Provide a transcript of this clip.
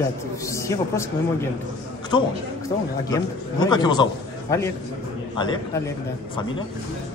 Все вопросы к моему агенту. Кто он? Кто он? Агент. Да. Ну, как его зовут? Олег. Олег? Олег, да. Фамилия?